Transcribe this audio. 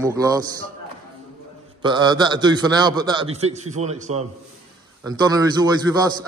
More glass. But that'll do for now, but that'll be fixed before next time. And Donna is always with us.